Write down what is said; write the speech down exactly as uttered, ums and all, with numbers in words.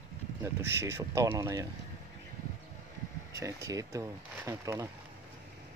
Là tôi xí số to nó này ạ. Sẽ chế tôi khang cho nó.